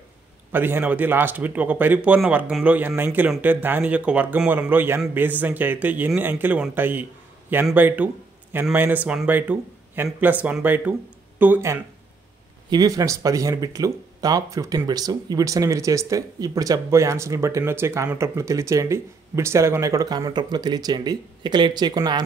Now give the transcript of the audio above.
15వది last bit, ఒక పరిపూర్ణ వర్గంలో ఎన్ అంకెలు ఉంటే దాని యొక్క వర్గమూలంలో ఎన్ బేసి సంఖ్య అయితే ఎన్ని అంకెలు ఉంటాయి? n/2, n - 1/2, n + 1/2, 2n. ఇవి ఫ్రెండ్స్ 15 బిట్లు, టాప్ 15 బిట్స్. ఈ బిట్స్ అని మీరు చేస్తే ఇప్పుడు చెప్పబోయే ఆన్సర్ని బట్టి ఎన్ని వచ్చాయి కామెంట్ రూపంలో తెలియచేయండి. బిట్స్ ఎలాగ ఉన్నాయో కూడా కామెంట్ రూపంలో తెలియచేయండి. ఇక లేట్ చేయకుండా.